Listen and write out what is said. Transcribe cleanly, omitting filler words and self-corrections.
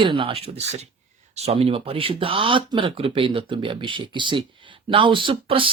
ಆಶೀರ್ವದಿಸಿರಿ ಸ್ವಾಮಿ. ನಿಮ್ಮ ಪರಿಶುದ್ಧಾತ್ಮರ ಕೃಪೆಯಿಂದ ತುಂಬಿ ಅಭಿಷೇಕಿಸಿ. ನಾವು.